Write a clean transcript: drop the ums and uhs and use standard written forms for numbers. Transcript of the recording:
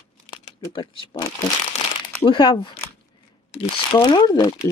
Look at the sparkle. We have this color, the